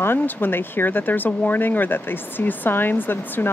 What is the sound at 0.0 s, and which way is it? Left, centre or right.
Speech, left.